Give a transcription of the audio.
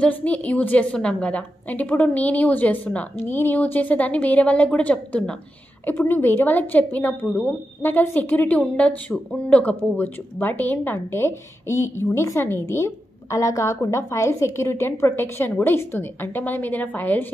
యూజర్స్ని use చేస్తున్నాం కదా, అంటే ఇప్పుడు నేను యూజ్ చేస్తున్నా, నేను యూజ్ చేసేదాన్ని వేరే వాళ్ళకి కూడా చెప్తున్నా. ఇప్పుడు నేను వేరే వాళ్ళకి చెప్పినప్పుడు నాకు అది సెక్యూరిటీ ఉండొచ్చు, ఉండకపోవచ్చు. బట్ ఏంటంటే ఈ యూనిక్స్ అనేది అలా కాకుండా file security and protection కూడా ఇస్తుంది. అంటే మనం ఏదైనా ఫైల్